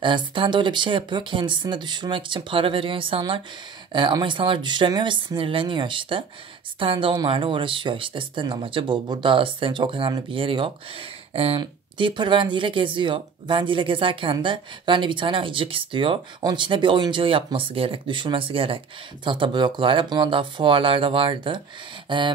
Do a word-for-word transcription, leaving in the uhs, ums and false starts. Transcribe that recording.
E, Stan de öyle bir şey yapıyor. Kendisini düşürmek için para veriyor insanlar. E, ama insanlar düşüremiyor ve sinirleniyor işte. Stan de onlarla uğraşıyor işte. Stan'in amacı bu. Burada Stan'in çok önemli bir yeri yok. E, Dipper Wendy ile geziyor. Wendy ile gezerken de Wendy bir tane ayıcık istiyor. Onun için de bir oyuncağı yapması gerek, düşürmesi gerek tahta bloklarla. Buna da fuarlarda vardı. E,